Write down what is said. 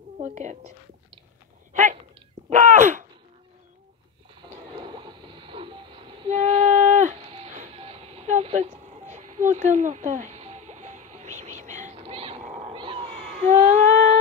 Look at. Hey! Ah! No! Help it. Look at die. Me, man. Ah!